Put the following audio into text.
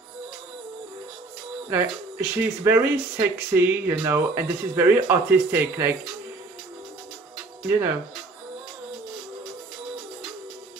Like, she's very sexy, you know, and this is very artistic, like, you know.